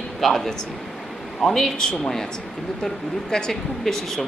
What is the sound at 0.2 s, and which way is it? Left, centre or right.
Speech, centre.